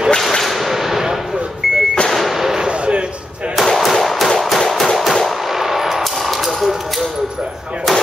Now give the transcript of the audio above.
6, 10. You're approaching the railroad track. How far?